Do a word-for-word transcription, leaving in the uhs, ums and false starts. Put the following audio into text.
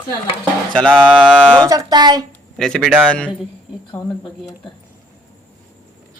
चला. बघू शकताय. Recipe done. एक खाऊनच बघूया आता.